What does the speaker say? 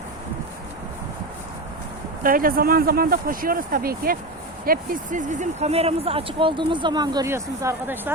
Böyle zaman zaman da koşuyoruz tabii ki. Hep siz bizim kameramızı açık olduğumuz zaman görüyorsunuz arkadaşlar.